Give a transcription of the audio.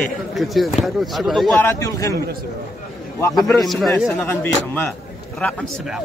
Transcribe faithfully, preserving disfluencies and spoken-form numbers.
قلتي الحانوت سبعة. هادو دوارات ديال الغنمي. واقف عليهم الناس أنا غنبيعهم. ها الرقم سبعة.